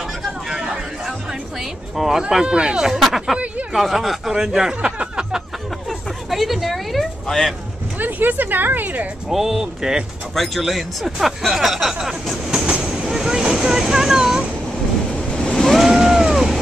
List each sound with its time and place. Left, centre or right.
0.5 s a sound: centre
1.6 s speech: centre
2.9 s speech: centre
4.8 s a sound: right
5.9 s a sound: centre
8.0 s speech: right
9.3 s speech: centre
10.3 s speech: centre
12.8 s vehicle: centre
15.3 s vehicle: centre
15.8 s vehicle: centre